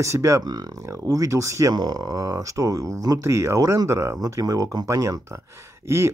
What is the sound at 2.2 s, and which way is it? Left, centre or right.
Speech, right.